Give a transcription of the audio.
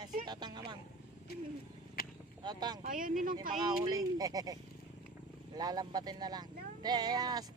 Si Tatang naman. Tatang. Ayaw nilang Hindi makahuli. kainin. Lalambatin na lang. Te, ayan.